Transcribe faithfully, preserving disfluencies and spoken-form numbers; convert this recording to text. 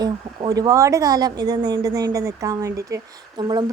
ഒരുപാട് കാലം ഇത് നീണ്ടു നീണ്ട് നിൽക്കാൻ വേണ്ടിയിട്ട് നമ്മളും.